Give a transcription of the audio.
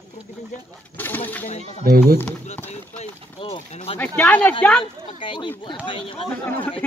No good. Nice dyan, nice dyan!